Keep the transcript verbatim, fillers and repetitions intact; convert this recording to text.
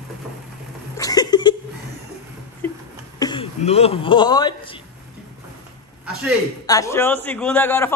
No bote. Achei. Achou o segundo, agora.